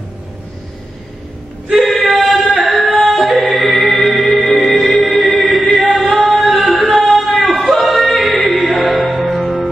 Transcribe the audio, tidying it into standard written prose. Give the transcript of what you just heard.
Tienes la niña de los labios fríos.